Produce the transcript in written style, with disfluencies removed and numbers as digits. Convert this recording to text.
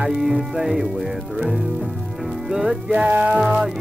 You say we're through. Good gal.